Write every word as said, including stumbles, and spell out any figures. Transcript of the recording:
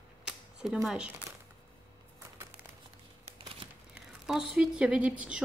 C'est dommage. Ensuite, il y avait des petites choses.